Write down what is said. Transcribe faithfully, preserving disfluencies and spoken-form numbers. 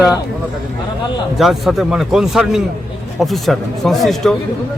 যার সাথে মানে কনসার্নিং অফিসার সংশ্লিষ্ট।